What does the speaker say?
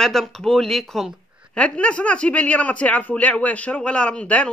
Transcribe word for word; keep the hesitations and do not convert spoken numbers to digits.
هذا مقبول ليكم. هاد الناس أنا تيبان لي راه ما تيعرفوا لا عواشر ولا رمضان.